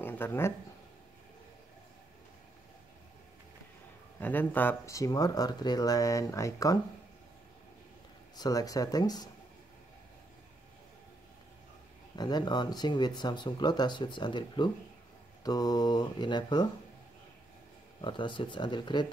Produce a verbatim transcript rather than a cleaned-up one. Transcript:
Internet, and then tap see more or three line icon, select settings, and then on sync with Samsung Cloud, tap switch until blue to enable, or tap switch until green.